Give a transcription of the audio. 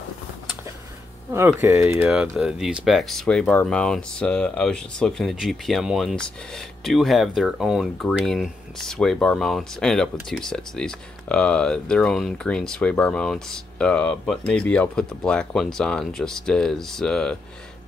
Okay, these back sway bar mounts, I was just looking at the GPM ones, do have their own green sway bar mounts. I ended up with two sets of these, their own green sway bar mounts, but maybe I'll put the black ones on just as